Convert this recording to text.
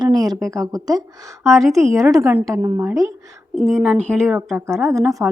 ಇರಬೇಕಾಗುತ್ತೆ. ಆ ರೀತಿ ಎರಡು ಗಂಟನ್ನು ಮಾಡಿ ನಾನು ಹೇಳಿರೋ ಪ್ರಕಾರ ಅದನ್ನು ಫಾಲೋ.